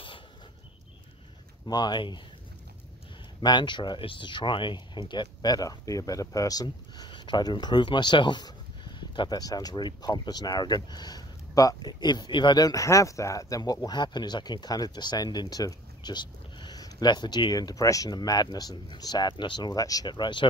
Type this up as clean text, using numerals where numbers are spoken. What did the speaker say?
My mantra is to try and get better, be a better person, try to improve myself. God, that sounds really pompous and arrogant. But if I don't have that, then what will happen is I can kind of descend into just lethargy and depression and madness and sadness and all that shit, right? So